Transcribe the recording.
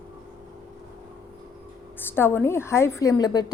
స్టవ్ని హై ఫ్లేమ్లో పెట్టి.